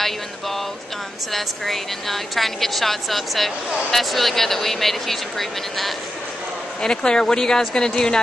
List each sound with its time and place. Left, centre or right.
1.3 s a woman's voice: centre
6.8 s speech: centre